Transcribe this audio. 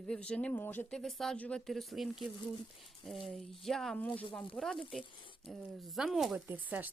Ви вже не можете висаджувати рослинки в ґрунт. Я можу вам порадити замовити все ж.